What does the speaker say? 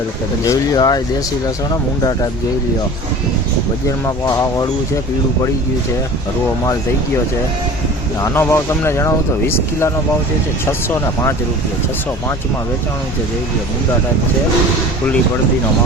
જોઈ લ્યો, આ દેશી લસણ મુંડા ટાઈપ જોઈ લ્યો. બજારમાં પણ આ વળવું છે, પીળું પડી ગયું છે, હરવો માલ થઈ ગયો છે. આનો ભાવ તમને જણાવું તો 20 કિલોનો ભાવ છે 605 રૂપિયા, 605માં વેચાણું છે. જોઈ લ્યો, મુંડા ટાઈપ છે, ખુલ્લી પડતીનો માલ.